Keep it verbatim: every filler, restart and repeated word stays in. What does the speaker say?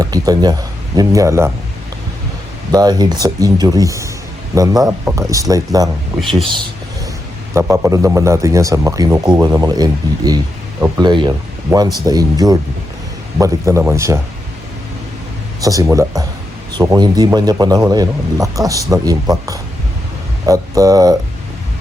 Nakita niya. Yun nga lang, dahil sa injury na napaka-slight lang, which is napapanood naman natin yan sa makinukuha ng mga N B A o player, once na injured, balik na naman siya sa simula. So kung hindi man niya panahon, ayun, oh, lakas ng impact. At uh,